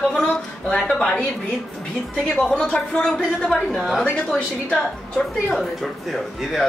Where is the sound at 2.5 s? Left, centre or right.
Centre.